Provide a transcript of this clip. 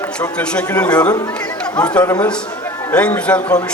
Çok teşekkür ediyorum. Muhtarımız en güzel konuştu.